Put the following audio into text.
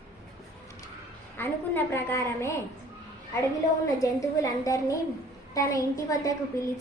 అనుకున్న ప్రకారమే అడవిలో ఉన్న జంతువులందరినీ తన ఇంటి వద్దకు పిలిచి.